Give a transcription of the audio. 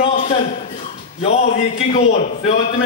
Kamrater, jag avgick igår för jag var inte med.